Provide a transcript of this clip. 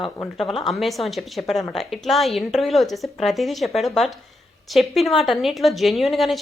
ఉండటం వల్ల అమ్మేసామని చెప్పి చెప్పాడు అనమాట. ఇట్లా ఇంటర్వ్యూలో వచ్చేసి ప్రతిదీ చెప్పాడు. బట్ చెప్పిన వాటన్నిటిలో జెన్యున్గానే.